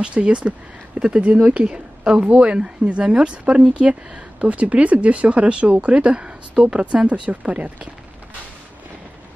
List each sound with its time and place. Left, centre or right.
0.0 s a woman's voice: right